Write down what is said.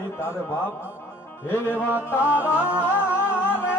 તારે બાપ એવા તારા.